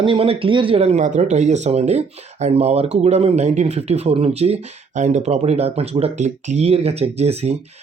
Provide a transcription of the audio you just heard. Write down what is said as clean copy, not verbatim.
అన్ని మనం క్లియర్ చేయడానికి మాత్రమే ట్రై చేస్తామండి. అండ్ మా వరకు కూడా మేము 1954 నుంచి and property documents కూడా క్లియర్గా చెక్ చేసి.